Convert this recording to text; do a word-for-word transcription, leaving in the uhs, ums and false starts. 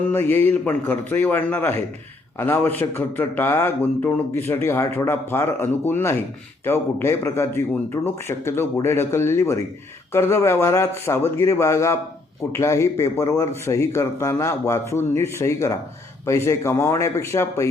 येईल, पण खर्चही वाढणार आहेत. अनावश्यक खर्च टाळा. गुंतवणुकीसाठी हा आठवडा फार अनुकूल नाही, तेव्हा कुठल्याही प्रकारची गुंतवणूक शक्यतो पुढे ढकललेली बरी. कर्ज व्यवहारात सावधगिरी बाळगा. कुठल्याही पेपरवर सही करताना वाचून नीट सही करा. पैसे कमावण्यापेक्षा पैसे.